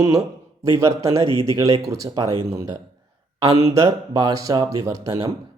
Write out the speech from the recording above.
3 വിവർത്തന രീതികളെക്കുറിച്ച് പറയുന്നുണ്ട്. അന്തർഭാഷാ വിവർത്തനം,